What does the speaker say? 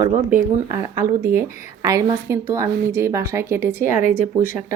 করব বেগুন আর আলু দিয়ে। আইড় মাছ কিন্তু আমি নিজেই বাসায় কেটেছি। আর এই যে পুঁই শাকটা।